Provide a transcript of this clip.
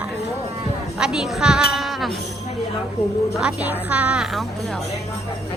สวัสดีค่ะ สวัสดีค่ะ เอาเดี๋ยว